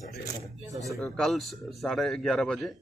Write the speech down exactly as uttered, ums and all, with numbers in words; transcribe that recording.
कल साढ़े ग्यारह बजे।